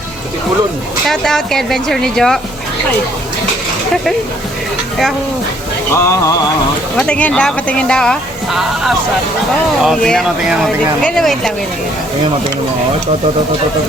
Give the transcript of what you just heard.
Kulon. Shout out kay Adventure ni Jo. Yahoo. Oo. Patingin daw, oh. Oh, yeah. Tingnan mo, tingnan mo, tingnan mo. Wait lang, wait lang. Tingnan mo, tingnan mo. Oh, ito, ito, ito, ito, ito.